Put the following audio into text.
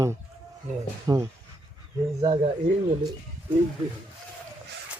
হ্যাঁ। এই জায়গা এই বলে এই।